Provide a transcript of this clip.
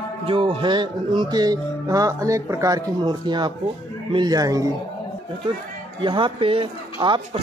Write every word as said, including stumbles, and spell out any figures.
जो हैं उनके यहाँ अनेक प्रकार की मूर्तियाँ आपको मिल जाएंगी। तो यहाँ पे आप।